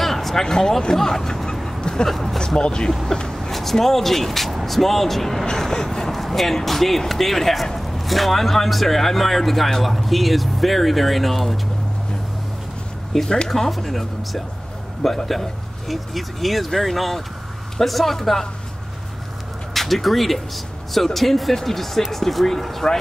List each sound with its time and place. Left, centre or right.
0.0 s music: centre
1.8 s a sound: centre
2.0 s speech: centre
2.4 s speech: centre
3.3 s speech: centre
13.2 s speech: centre
19.7 s speech: centre